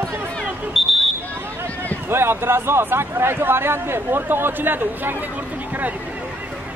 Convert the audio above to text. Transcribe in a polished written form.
Voy Abdurazzoq, san kirayga variant ber. O'rta ochiladi, o'shanga o'rtaga kiradi.